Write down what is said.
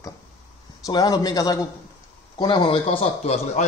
Se oli ainut, minkä sai, kun konehuone oli kasattu ja se oli.